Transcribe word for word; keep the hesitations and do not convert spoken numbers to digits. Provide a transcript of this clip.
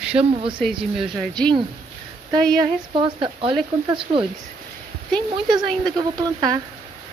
Chamo vocês de meu jardim? Tá aí a resposta. Olha quantas flores. Tem muitas ainda que eu vou plantar.